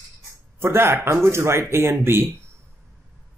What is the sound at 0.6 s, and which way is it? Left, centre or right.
Speech, right.